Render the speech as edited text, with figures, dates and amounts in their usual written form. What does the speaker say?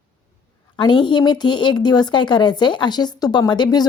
आणि ही मेथी एक दिवस काय करायचं आहे, अशीच तुपामध्ये भिजवून.